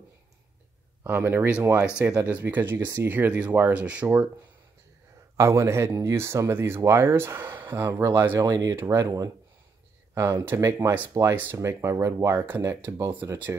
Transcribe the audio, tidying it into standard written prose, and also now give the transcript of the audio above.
And the reason why I say that is because you can see here these wires are short. I went ahead and used some of these wires, realized I only needed the red one, to make my splice, to make my red wire connect to both of the two.